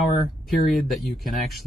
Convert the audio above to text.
Period that you can actually